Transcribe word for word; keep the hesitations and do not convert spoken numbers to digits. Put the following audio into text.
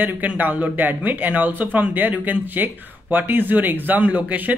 You can download the admit, and also from there you can check what is your exam location.